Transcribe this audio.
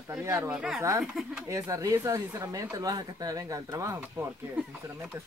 Natalia o a Rosan, esa risa sinceramente lo hace que te venga al trabajo, porque sinceramente.